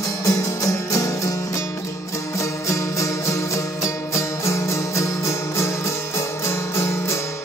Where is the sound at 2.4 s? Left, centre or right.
Left.